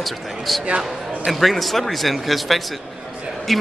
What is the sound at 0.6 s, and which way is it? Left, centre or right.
Speech, right.